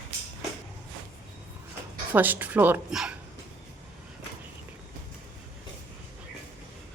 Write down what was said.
First floor.